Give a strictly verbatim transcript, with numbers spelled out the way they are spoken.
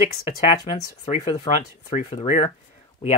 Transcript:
Six attachments, three for the front, three for the rear. We have